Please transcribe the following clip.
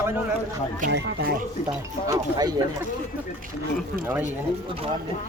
ตายตายตาย เอาใครอีกเนี่ย อะไรอีกเนี่ย